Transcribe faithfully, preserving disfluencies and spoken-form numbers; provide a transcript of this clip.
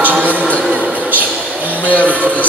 Adianta, Coach. Um mero.